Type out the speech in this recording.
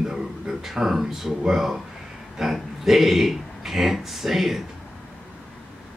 The term so well that they can't say it.